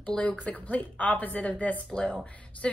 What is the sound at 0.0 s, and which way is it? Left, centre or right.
A woman's voice, left.